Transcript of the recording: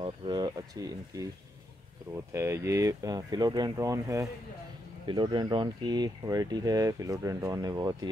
और अच्छी इनकी ग्रोथ है। ये फिलोडेंड्रॉन है, फिलोडेंड्रॉन की वैरायटी है। फिलोडेंड्रॉन ने बहुत ही